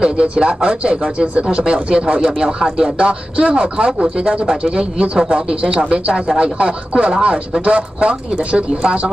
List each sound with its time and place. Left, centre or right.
0.0 s speech: right